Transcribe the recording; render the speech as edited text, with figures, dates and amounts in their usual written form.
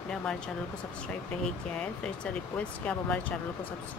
आपने हमारे चैनल को सब्सक्राइब नहीं किया है तो it's a request कि आप हमारे चैनल को सब्सक्राइब।